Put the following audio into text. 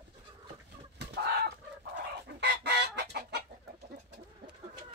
(no speech)